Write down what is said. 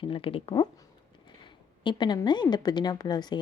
கிடைக்கும். இப்போ நம்ம இந்த புதினா புலாவ் செய்ய